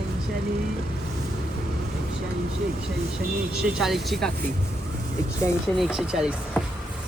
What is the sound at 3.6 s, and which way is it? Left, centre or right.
Speech, centre.